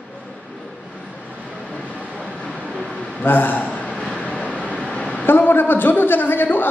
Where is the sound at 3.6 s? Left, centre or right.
Left.